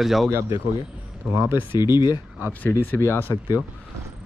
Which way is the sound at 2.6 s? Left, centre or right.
Left.